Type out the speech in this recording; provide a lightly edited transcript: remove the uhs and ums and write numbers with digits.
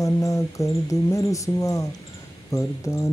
ना कर दूँ मैं रुसवा, पर्दा।